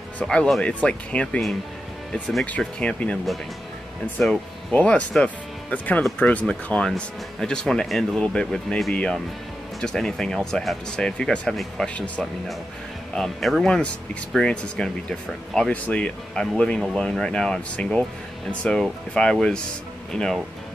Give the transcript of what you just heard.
So I love it. It's like camping. It's a mixture of camping and living. And so, well, all that stuff, that's kind of the pros and the cons. I just want to end a little bit with maybe just anything else I have to say. If you guys have any questions, let me know. Everyone's experience is going to be different. Obviously, I'm living alone right now. I'm single. And so if I was, you know,